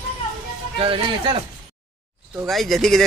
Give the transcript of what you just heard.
चलो नहीं चलो। तो गाइस जैसे कि।